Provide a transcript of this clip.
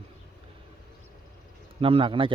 น้ำหนักน่าจะ